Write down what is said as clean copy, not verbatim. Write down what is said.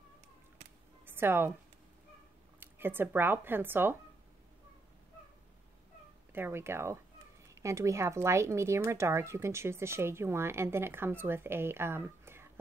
So it's a brow pencil. There we go. And we have light, medium, or dark. You can choose the shade you want. And then it comes with a